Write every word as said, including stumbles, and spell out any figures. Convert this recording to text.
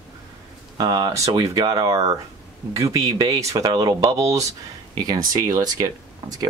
Uh, so we've got our goopy base with our little bubbles. You can see, let's get let's get